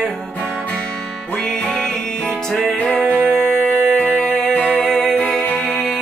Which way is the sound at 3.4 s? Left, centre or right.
Centre.